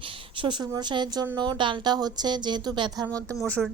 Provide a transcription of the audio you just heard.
শ্বশুরমশাইয়ের জন্য ডালটা হচ্ছে, যেহেতু ব্যথার মধ্যে মসুর।